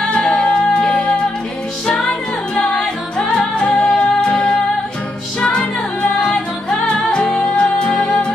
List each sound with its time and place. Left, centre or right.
0.0 s music: centre
6.3 s music: centre